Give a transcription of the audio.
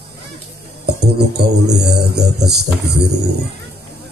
Aqulu qawli hadza fastaghfiruh.